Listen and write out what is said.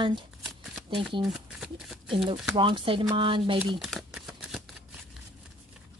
Thinking in the wrong state of mind, maybe.